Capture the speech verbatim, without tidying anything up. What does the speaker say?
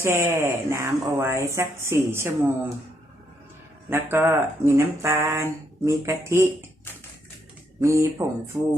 แช่น้ำเอาไว้สักสี่ชั่วโมง แล้วก็มีน้ำตาล มีกะทิ มีผงฟู